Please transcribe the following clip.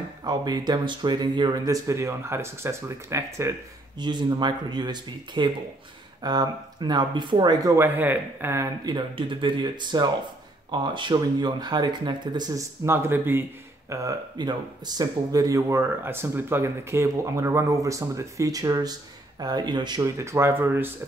I'll be demonstrating here in this video on how to successfully connect it using the micro USB cable. Now, before I go ahead and do the video itself, showing you on how to connect it, this is not going to be a simple video where I simply plug in the cable. I'm going to run over some of the features, show you the drivers,